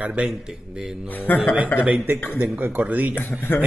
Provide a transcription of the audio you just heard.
20, de, no, de 20 de corredilla.